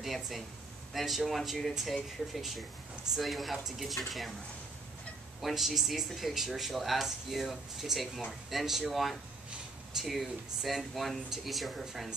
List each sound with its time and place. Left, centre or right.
0.0 s speech: centre
5.4 s speech: centre